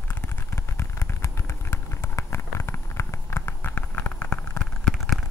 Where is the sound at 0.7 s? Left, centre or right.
Left.